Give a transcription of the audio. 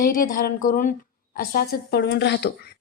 धैर्य धारण करून असाच पडून राहतो.